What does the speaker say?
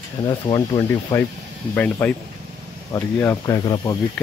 NS 125 bend pipe और ये आपका अक्रापोविक।